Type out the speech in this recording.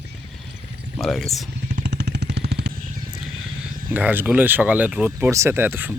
মারা গেছে। ঘাসগুলো সকালের রোদ পড়ছে, তাই এত সুন্দর।